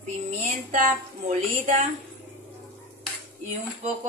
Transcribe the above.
Pimienta molida y un poco.